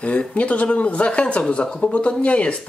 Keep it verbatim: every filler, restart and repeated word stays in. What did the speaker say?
Nie to, żebym zachęcał do zakupu, bo to nie jest